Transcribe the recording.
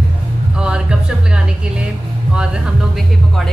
और गपशप लगाने के लिए। और हम लोग देखिए पकौड़े।